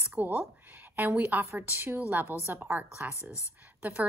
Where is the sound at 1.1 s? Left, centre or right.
Right.